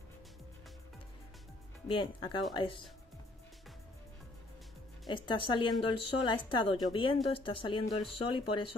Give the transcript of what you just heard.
Bien, acabo eso. Está saliendo el sol, ha estado lloviendo, está saliendo el sol y por eso